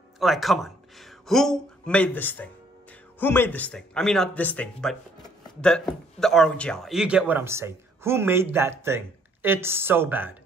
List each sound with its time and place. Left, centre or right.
0.2 s a man's voice: centre